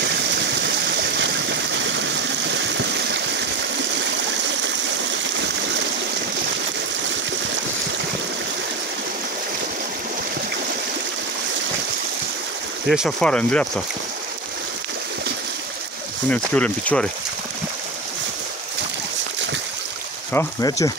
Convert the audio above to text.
Ieși afară, în dreapta. Punem schiurile în picioare. Ha? Merge?